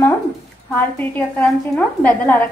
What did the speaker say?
මම හාල් පිටි ටිකක් අරන් තිනවා බැදලා.